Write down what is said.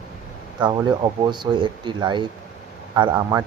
তাহলে অবশ্যই একটি লাইক আর আমার।